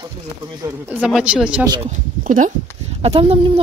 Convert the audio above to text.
Замочила чашку. Куда? А там нам немного.